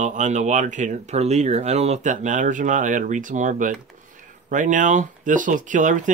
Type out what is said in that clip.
On the Watertainer per liter. I don't know if that matters or not. I got to read some more, but right now this will kill everything.